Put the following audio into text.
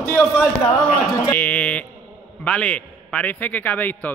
Tío, falta, vamos a chuchar. Vale, parece que cabéis todos.